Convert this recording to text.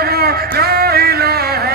ला इलाहा।